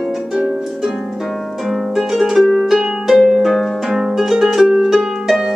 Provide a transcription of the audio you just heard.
(no speech)